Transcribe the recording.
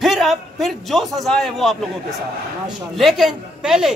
फिर जो सजा है वो आप लोगों के साथ, लेकिन पहले।